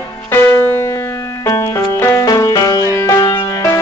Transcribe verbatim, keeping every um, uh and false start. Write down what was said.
(no speech)